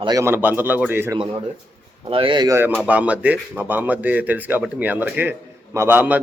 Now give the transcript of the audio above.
అలాగే మన బందర్లో కూడా చేశాడు మనవాడు. అలాగే ఇక మా బామ్మద్ది తెలుసు కాబట్టి మీ అందరికీ. మా బామ్మద్ది.